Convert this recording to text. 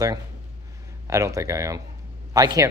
Thing? I don't think I am. I can't.